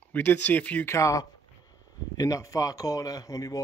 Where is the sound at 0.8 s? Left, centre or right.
Left.